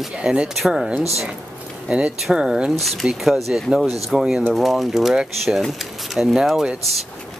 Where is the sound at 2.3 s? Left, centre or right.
Centre.